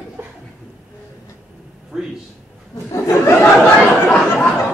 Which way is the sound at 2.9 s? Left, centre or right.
Left.